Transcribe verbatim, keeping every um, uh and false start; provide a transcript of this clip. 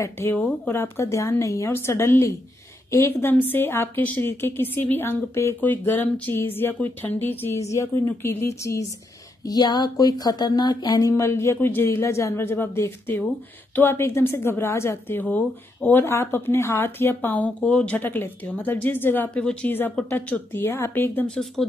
बैठे हो और आपका ध्यान नहीं है और सडनली एकदम से आपके शरीर के किसी भी अंग पे कोई गर्म चीज या कोई ठंडी चीज या कोई नुकीली चीज या कोई खतरनाक एनिमल या कोई जहरीला जानवर जब आप देखते हो तो आप एकदम से घबरा जाते हो और आप अपने हाथ या पाँवों को झटक लेते हो। मतलब जिस जगह पे वो चीज आपको टच होती है, आप एकदम से उसको।